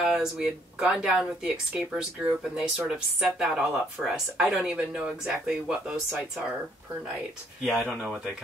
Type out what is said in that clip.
We had gone down with the Xscapers group, and they sort of set that all up for us. I don't even know exactly what those sites are per night. Yeah, I don't know what they